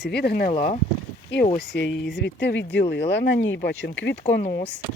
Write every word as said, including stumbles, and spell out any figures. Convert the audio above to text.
Відгнила. І ось я її звідти відділила. На ній бачимо квітконос.